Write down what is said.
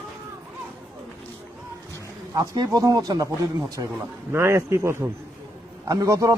আজকেই প্রথম হচ্ছেন না প্রতিদিন হচ্ছে এগুলা? না, আজকে প্রথম। আমি গত রাত।